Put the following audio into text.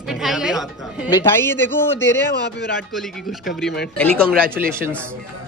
मिठाई ये देखो वो दे रहे हैं वहाँ पे विराट कोहली की खुशखबरी में। Many congratulations.